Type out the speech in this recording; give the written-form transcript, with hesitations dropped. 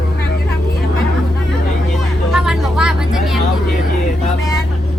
ป้าวันบอกว่ามันจะแนม โอเคโอเคครับ แม่